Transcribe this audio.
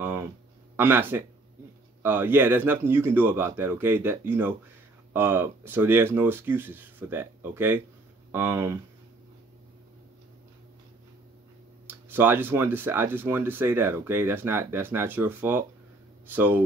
I'm not saying, yeah, there's nothing you can do about that, okay? That, you know, so there's no excuses for that, okay? So I just wanted to say that, okay? That's not your fault. So